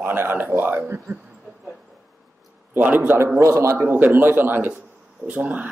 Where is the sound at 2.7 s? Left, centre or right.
Right.